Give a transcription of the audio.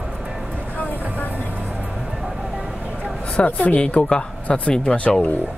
顔にかかんない。さあ次行こうか。さあ次行きましょう。